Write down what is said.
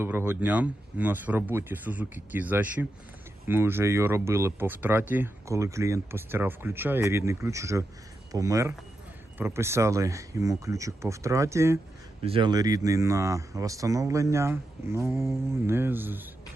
Доброго дня. У нас в роботі Suzuki Kizashi. Ми вже її робили по втраті, коли клієнт постирав ключа і рідний ключ вже помер. Прописали йому ключик по втраті, взяли рідний на восстановлення. Ну, не.